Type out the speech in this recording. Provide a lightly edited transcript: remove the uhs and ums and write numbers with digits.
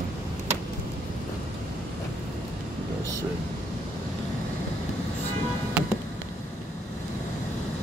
比较顺。